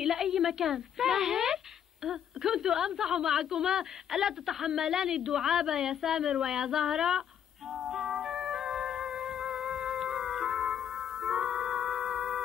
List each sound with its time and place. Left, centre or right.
0.0 s a sound: centre
2.0 s a woman's voice: centre
7.7 s music: centre